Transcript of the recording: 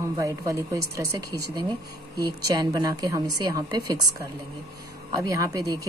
हम वाइट वाली को इस तरह से खींच देंगे, ये एक चैन बना के हम इसे यहाँ पे फिक्स कर लेंगे। अब यहाँ पे देखिए।